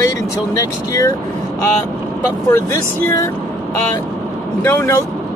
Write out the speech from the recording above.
Until next year. But for this year, no note.